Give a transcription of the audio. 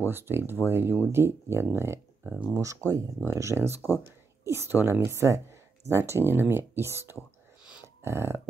Postoji dvoje ljudi, jedno je muško, jedno je žensko. Isto nam je sve, značenje nam je isto.